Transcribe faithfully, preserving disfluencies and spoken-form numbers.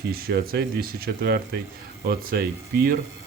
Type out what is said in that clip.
Ще оцей двісті четвертий, оцей пір.